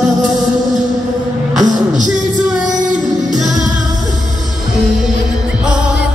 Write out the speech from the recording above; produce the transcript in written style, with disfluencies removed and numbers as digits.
Keeps raining down.